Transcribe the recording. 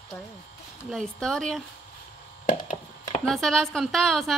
La historia. ¿No se la has contado,